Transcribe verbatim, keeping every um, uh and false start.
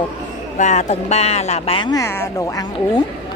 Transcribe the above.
Và tầng ba là bán đồ ăn uống.